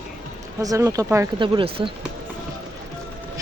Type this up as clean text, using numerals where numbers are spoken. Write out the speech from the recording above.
Pazarın otoparkı da burası.